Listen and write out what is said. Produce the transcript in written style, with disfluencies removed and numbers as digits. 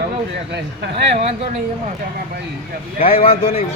કાંઈ વાંધો નહીં એમાં. કાંઈ વાંધો નહીં.